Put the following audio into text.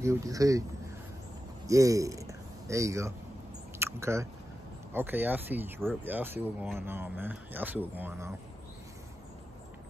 Get with this hoodie. Yeah. There you go. Okay. Okay, y'all see drip. Y'all see what's going on, man. Y'all see what's going on.